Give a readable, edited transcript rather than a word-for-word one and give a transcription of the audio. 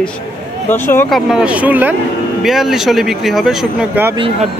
দর্শক আপনারা শুনলেন, 42 হলে বিক্রি হবে শুকনো গাবি হাড্ডি।